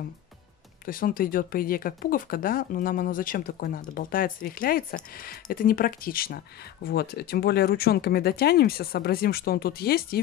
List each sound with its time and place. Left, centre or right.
0.8 s speech: left